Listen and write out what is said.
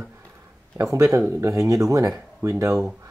Em không biết là hình như đúng rồi này, Windows.